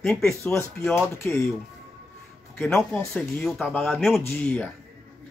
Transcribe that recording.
Tem pessoas pior do que eu, porque não conseguiu trabalhar nem um dia.